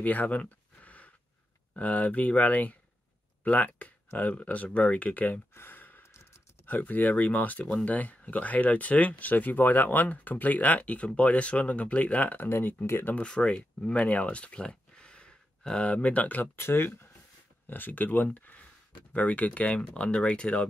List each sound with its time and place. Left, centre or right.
0.0 s a sound: left
1.7 s speech: left
5.5 s a sound: left
6.6 s speech: left
12.4 s speech: left
13.2 s speech: centre
16.5 s speech: left
17.6 s speech: left